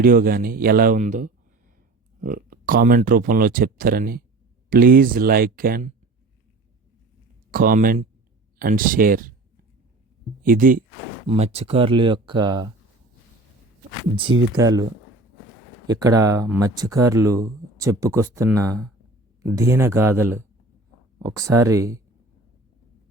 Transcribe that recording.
Video కానీ ఎలా ఉందో కామెంట్ రూపంలో చెప్తారని. Please like and comment and share. ఇది మత్స్యకారుల యొక్క జీవితాలు. ఇక్కడ మత్స్యకారులు చెప్పుకొస్తున్న దీనగాథలు ఒకసారి.